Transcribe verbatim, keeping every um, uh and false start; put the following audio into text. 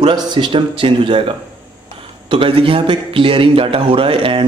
पूरा system change हो जाएगा। तो गाइस देखिए यहाँ पे क्लियरिंग डाटा हो रहा है एंड।